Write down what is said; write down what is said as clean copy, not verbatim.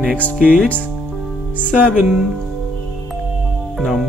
Next kids, 7. Number